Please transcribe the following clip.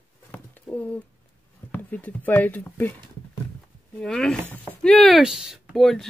12, 55, yes! Point.